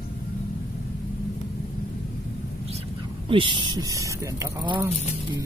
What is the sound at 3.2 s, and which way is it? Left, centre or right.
Speech, right.